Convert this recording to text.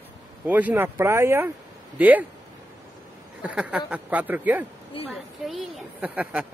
Hoje na praia de... Quatro o quê? Quatro Ilhas.